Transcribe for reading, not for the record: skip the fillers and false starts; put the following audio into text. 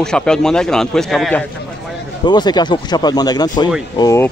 O chapéu do Mané Grande, foi esse cabo que... Foi você que achou que o chapéu do Mané Grande, foi? Foi.